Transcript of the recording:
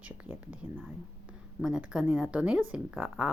Я підгинаю. У мене тканина тонесенька, а